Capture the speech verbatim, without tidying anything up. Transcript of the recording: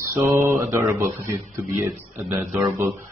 So adorable, continue to be an adorable.